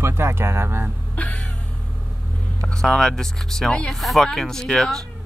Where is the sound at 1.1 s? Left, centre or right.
Left.